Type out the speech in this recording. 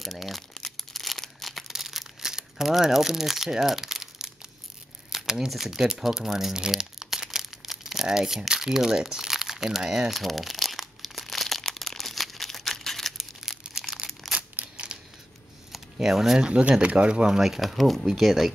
I am. Come on, open this shit up. That means it's a good Pokemon in here. I can feel it in my asshole. Yeah, when I was looking at the Gardevoir, I'm like, I hope we get like